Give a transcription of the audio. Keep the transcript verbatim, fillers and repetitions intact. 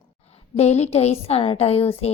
Daily toys ആണ് കേട്ടോ use.